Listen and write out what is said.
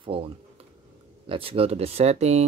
Phone. Let's go to the settings.